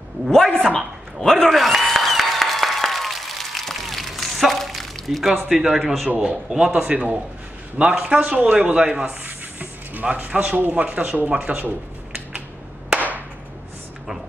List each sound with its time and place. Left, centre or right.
0.3 s a man's voice: centre
1.5 s applause: centre
5.5 s speech: centre
6.0 s speech: right
6.5 s speech: centre
9.2 s a sound: right
10.0 s speech: right